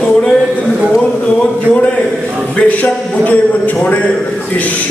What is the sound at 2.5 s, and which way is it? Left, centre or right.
A man's voice, left.